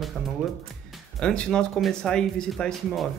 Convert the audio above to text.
Canoa. Antes de nós começar a ir visitar esse imóvel.